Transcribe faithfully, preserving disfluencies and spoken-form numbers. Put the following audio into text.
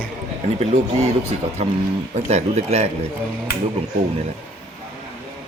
อันนี้เป็นรูปที่ลูกศิษย์เขาทำตั้งแต่รุ่นแรกๆเลย รูปหลวงปู่เนี่ยแหละ